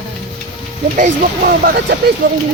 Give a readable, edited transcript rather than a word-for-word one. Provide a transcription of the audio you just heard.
Yung Facebook mo, bakit sa Facebook hindi